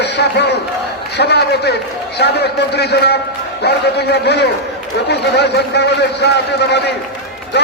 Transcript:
সফল সভাপতি সাবেক মন্ত্রী জনাব বরকতুল্লাহ বুলু উপস্থিত হয়েছেন। বাংলাদেশ জাতীয়তাবাদী।